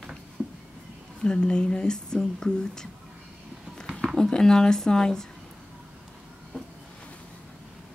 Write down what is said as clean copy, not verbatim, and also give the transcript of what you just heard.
The layer is so good. Okay, another side.